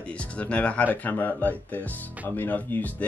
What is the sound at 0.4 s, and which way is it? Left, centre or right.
Speech, centre.